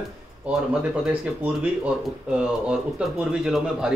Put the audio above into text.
और मध्य प्रदेश के पूर्वी और उत्तर पूर्वी जिलों में भारी।